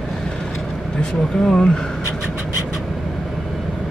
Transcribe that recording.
Diff lock on.